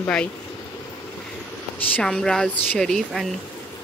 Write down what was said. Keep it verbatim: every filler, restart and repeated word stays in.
By Shamraz Sharif and.